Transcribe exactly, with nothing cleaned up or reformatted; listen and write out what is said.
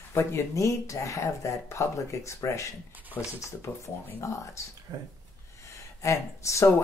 But you need to have that public expression because it's the performing arts. Right. And so.